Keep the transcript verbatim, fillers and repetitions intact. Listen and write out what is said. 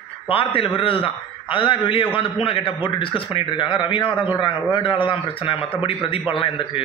வார்த்தையில் விடுறது தான். அதுதான் இப்போ வெளியே உட்காந்து பூனை கெட்ட போட்டு டிஸ்கஸ் பண்ணிட்டு இருக்காங்க. ரவீனா தான் சொல்கிறாங்க, வேர்டால தான் பிரச்சனை, மற்றபடி பிரதீபாலாம் எந்த.